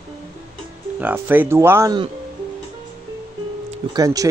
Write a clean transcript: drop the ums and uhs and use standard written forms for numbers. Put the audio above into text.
La fade 1, you can change.